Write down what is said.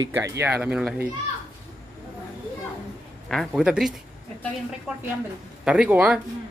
Y callada, miren la gente. Ah, ¿por qué está triste? Está bien rico el fiambre. Está rico, ¿ah?